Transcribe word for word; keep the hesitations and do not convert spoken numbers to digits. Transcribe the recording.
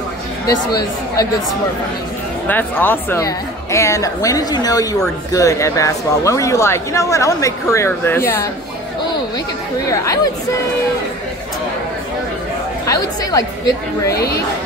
This was a good sport for me. That's awesome. Yeah. And when did you know you were good at basketball? When were you like, you know what, I want to make a career of this? Yeah. Oh, make a career. I would say, I would say like fifth grade.